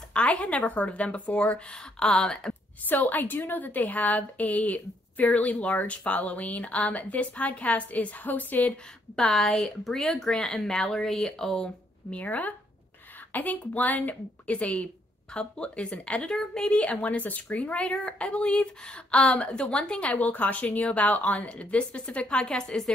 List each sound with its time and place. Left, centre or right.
0.1 s a woman's voice: left
2.0 s speech: centre
2.9 s a woman's voice: left
9.1 s speech: centre
12.2 s a woman's voice: left
16.2 s a woman's voice: centre